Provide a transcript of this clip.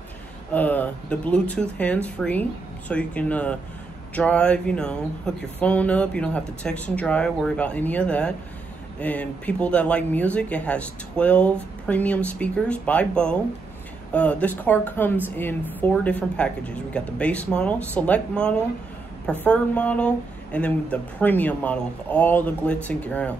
The Bluetooth hands-free, so you can drive, you know, hook your phone up. You don't have to text and drive, worry about any of that. And people that like music, it has 12 premium speakers by Bose. This car comes in 4 different packages. We got the base model, select model, preferred model, and then the premium model with all the glitz and